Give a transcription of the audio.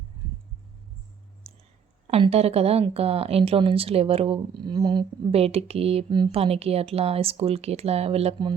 అంటారు కదా, ఇంకా ఇంట్లో నుంచి ఎవరు బయటికి పనికి అట్లా స్కూల్కి ఇట్లా వెళ్ళకముందు.